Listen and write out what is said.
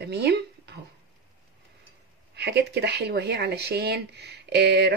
تمام اهو، حاجات كده حلوة اهي علشان.